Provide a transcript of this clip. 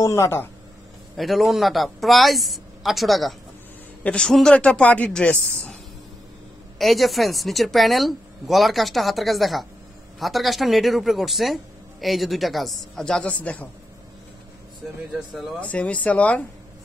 ওন্নাটা, এটা হলো ওন্নাটা, প্রাইস 800 টাকা। এটা সুন্দর একটা পার্টি ড্রেস। এই যে ফ্রেন্ডস, নিচের প্যানেল, গলার কাজটা, হাতের কাজ দেখা, হাতের কাজটা নেটের উপরে করছে। এই যে দুইটা কাজ, আর যা যাচ্ছে দেখো, সেমি সালোয়ার।